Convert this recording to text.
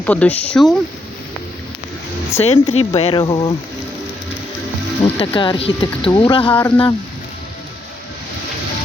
По дощу в центрі Берегово. Ось така архітектура гарна.